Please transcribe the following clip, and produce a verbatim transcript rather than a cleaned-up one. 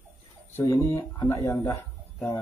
So ini anak yang dah.